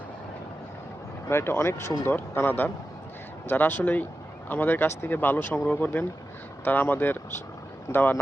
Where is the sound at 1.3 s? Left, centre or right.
Left.